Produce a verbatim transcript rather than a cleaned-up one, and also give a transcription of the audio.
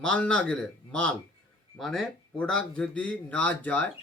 মাল না গেলে, মাল মানে প্রোডাক্ট যদি না যায়।